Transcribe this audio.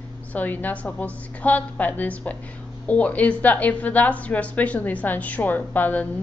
So you're not supposed to cut by this way. Or is that if that's your special design, sure, but the